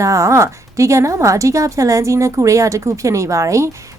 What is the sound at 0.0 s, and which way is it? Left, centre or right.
A woman's voice, right.